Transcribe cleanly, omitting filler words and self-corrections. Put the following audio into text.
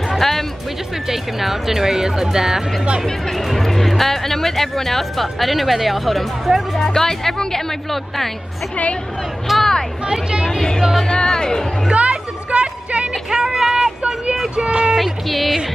We're just with Jacob now. Don't know where he is, like there. And I'm with everyone else, but I don't know where they are. Hold on. They're over there. Guys, everyone get in my vlog, thanks. Okay. Hi. Hi, Janie. Hello. Guys, subscribe to Janie Kereakes on YouTube. Thank you.